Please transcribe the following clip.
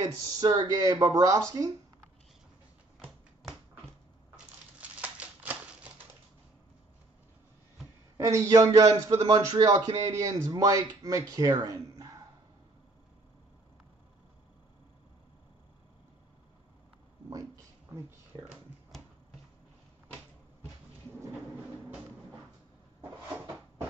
It's Sergei Bobrovsky. And the Young Guns for the Montreal Canadiens, Mike McCarron. Mike McCarron.